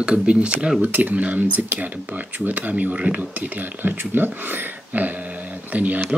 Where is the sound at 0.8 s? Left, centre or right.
Right.